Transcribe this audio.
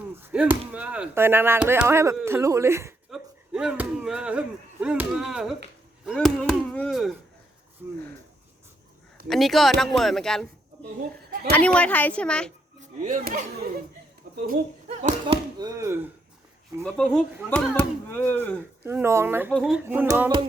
เยี่ยมมา ต่อยหนักๆเลยเอาให้แบบทะลุเลย เยี่ยมมาฮึบเยี่ยมมาฮึบเยี่ยมเออ อันนี้ก็นักมวยเหมือนกัน อัปเปอร์ฮุก อันนี้มวยไทยใช่ไหม เยี่ยมอัปเปอร์ฮุกบัมบัมเอออัปเปอร์ฮุกบัมบัมเออ รุ่นน้องนะ อัปเปอร์ฮุก รุ่นน้อง บัมบัม